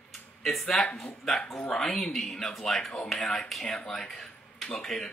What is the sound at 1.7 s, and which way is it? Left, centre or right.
A man's voice, centre.